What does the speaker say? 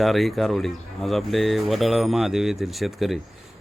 चारही कारवडी आज आपले वडाळा महादेव येथील शेतकरी.